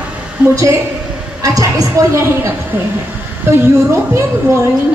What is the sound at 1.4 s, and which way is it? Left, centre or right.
Speech, right.